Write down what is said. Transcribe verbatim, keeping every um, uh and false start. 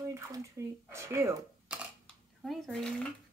twenty-two, twenty-three.